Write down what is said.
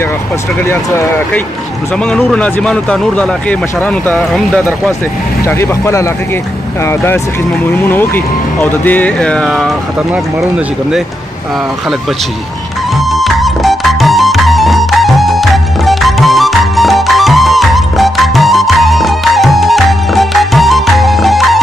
هغه خپل struggle یا څه کوي. نو زمونږ نورو ناظمانو ته، نور د علاقې مشرانو ته هم دا درخواست دی چې هغې په خپله علاقه کې داسې قسمه مهمونه وکړي او د دې خطرناک مرض نه چې کوم دی خلک بچ شي.